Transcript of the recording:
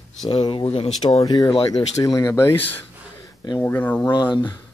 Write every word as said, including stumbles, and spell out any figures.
So we're gonna start here like they're stealing a base, and we're gonna run.